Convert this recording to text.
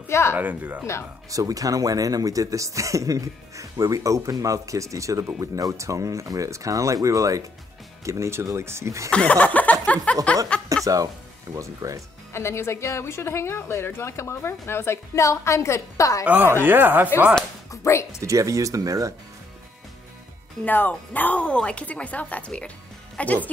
Yeah. But I didn't do that one. No. So we kind of went in and we did this thing where we open mouth kissed each other, but with no tongue. And it was kind of like we were like giving each other like CPR back and forth. So it wasn't great. And then he was like, yeah, we should hang out later. Do you want to come over? And I was like, no, I'm good. Bye. Oh, yeah, high five. It was great. Did you ever use the mirror? No, no, I kissing myself, that's weird. I just